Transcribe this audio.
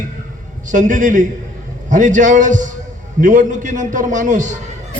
संधी दिली आणि ज्यावेळेस निवडणुकीनंतर माणूस.